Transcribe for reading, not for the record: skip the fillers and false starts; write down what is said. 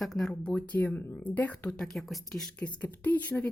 Так на роботі дехто так якось трішки скептично.